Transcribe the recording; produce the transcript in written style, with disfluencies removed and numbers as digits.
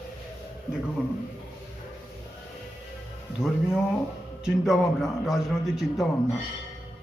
দেখুন, ধর্মীয় চিন্তাভাবনা, রাজনৈতিক চিন্তাভাবনা।